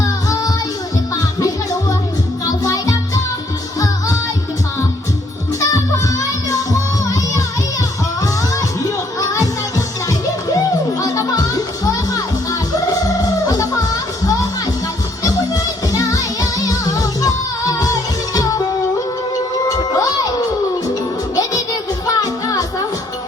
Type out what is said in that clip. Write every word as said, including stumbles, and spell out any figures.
อเอออยู่ในป่าใครก็รู้เก่าไฟดำดงเออเอออยู่ในป่า ตามหายดูกูไอ้ยไอ้ยโอ้ยโอ้ยใจใจ เออตะพอเอ้ยขาดกัน เออตะพอเอ้ยขาดกันแล้วคุณไม่ได้ไอ้ยเอ้ยไม่จบ เฮ้ย เดี๋ยวเดี๋ยวกูฟาดหน้าซะ